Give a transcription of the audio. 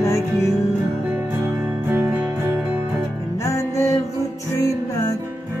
Like you. And I never dreamed I'd